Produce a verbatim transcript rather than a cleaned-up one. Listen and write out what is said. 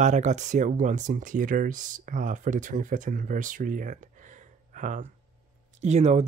I got to see it once in theaters uh, for the twenty-fifth anniversary, and um, you know,